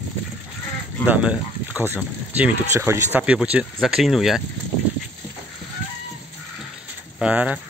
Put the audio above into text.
Damy kozom. Gdzie mi tu przechodzisz? Capie, bo cię zaklinuję. Para.